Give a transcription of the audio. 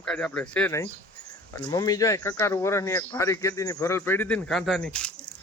કાજ આપણે છે નહીં. અને મમ્મી જાય કકારું વરસની એક ભારી કેદીની ભરલ પડી હતી ને કાંધાની.